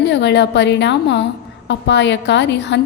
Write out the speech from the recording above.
ಹಲ್ಲೆಗಳ ಪರಿಣಾಮ ಅಪಾಯಕಾರಿ.